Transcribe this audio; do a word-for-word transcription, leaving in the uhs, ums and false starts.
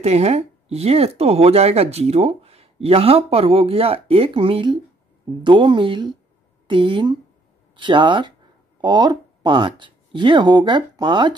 हैं, ये तो हो जाएगा जीरो, यहाँ पर हो गया एक मील, दो मील, तीन, चार और पाँच, ये हो गए पाँच।